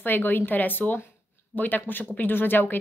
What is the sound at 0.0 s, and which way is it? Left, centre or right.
Speech, left.